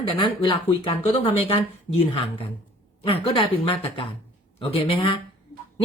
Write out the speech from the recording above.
ดังนั้นเวลาคุยกันก็ต้องทำไงกันยืนห่างกัน ก็ได้เป็นมาตรการโอเคไหมฮะ